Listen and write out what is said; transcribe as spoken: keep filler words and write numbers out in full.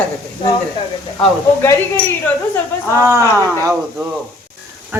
ಆಗುತ್ತೆ. Soft ಆಗುತ್ತೆ. ಹೌದು. ಓ, ಗರಿ ಗರಿ ಇರೋದು ಸ್ವಲ್ಪ ಹಾ ಸಾಫ್ಟ್ ಆಗುತ್ತೆ. ಹೌದು.